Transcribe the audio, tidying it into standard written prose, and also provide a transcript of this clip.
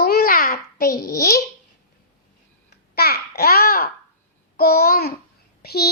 งหลากสี กระรอกกลม